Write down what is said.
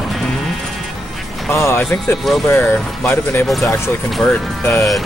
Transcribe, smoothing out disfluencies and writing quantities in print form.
I think that Brobear might have been able to actually convert.